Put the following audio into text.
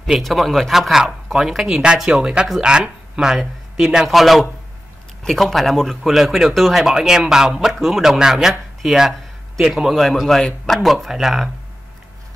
Để cho mọi người tham khảo, có những cách nhìn đa chiều về các dự án mà team đang follow. Thì không phải là một lời khuyên đầu tư hay bảo anh em vào bất cứ một đồng nào nhé. Thì tiền của mọi người, mọi người bắt buộc phải là.